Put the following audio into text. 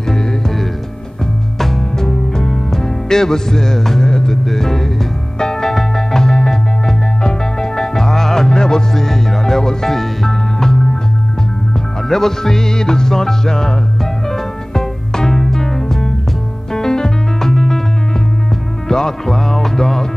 Ever since the day I never seen the sunshine. Dark cloud, dark.